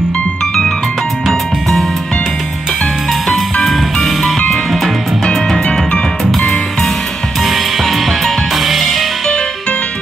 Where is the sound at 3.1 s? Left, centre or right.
Centre.